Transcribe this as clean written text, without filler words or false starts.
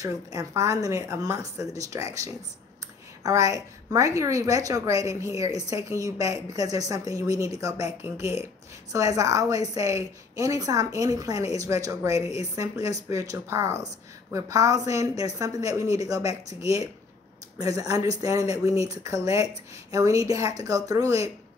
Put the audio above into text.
Truth and finding it amongst the distractions. All right, Mercury retrograding here is taking you back because there's something we need to go back and get. So as I always say, anytime any planet is retrograding, it's simply a spiritual pause. We're pausing. There's something that we need to go back to get. There's an understanding that we need to collect, and we need to have to go through it.